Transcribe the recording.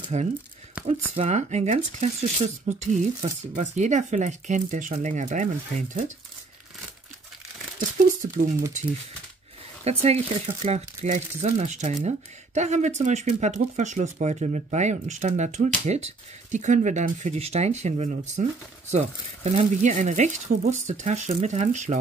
Können. Und zwar ein ganz klassisches Motiv, was jeder vielleicht kennt, der schon länger Diamond paintet. Das Pusteblumenmotiv. Da zeige ich euch auch gleich die Sondersteine. Da haben wir zum Beispiel ein paar Druckverschlussbeutel mit bei und ein Standard-Toolkit. Die können wir dann für die Steinchen benutzen. So, dann haben wir hier eine recht robuste Tasche mit Handschlaufe.